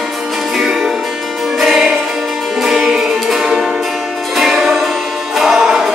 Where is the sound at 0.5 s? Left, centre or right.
Centre.